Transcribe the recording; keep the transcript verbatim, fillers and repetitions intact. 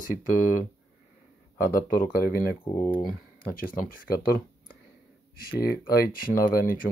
Adaptorul care vine cu acest amplificator și aici nu avea niciun.